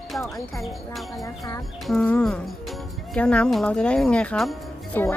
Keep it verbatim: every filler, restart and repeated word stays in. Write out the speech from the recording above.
ดอกอัญชันของเรากันนะครับ อืม แก้วน้ำของเราจะได้ยังไงครับ สวย